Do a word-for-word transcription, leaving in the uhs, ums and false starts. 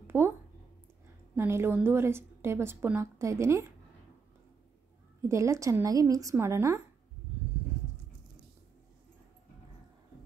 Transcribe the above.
ಉಪ್ಪು ನಾನಿಲ್ಲಿ ಒಂದೂವರೆ ಟೇಬಲ್ ಸ್ಪೂನ್ ಹಾಕ್ತಾಯಿದ್ದೀನಿ. ಇದೆಲ್ಲ ಚೆನ್ನಾಗಿ ಮಿಕ್ಸ್ ಮಾಡೋಣ.